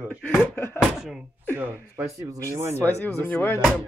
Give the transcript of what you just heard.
В общем, все. Спасибо за внимание. Спасибо за внимание.